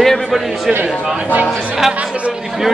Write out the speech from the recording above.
Everybody is in it. It's absolutely beautiful.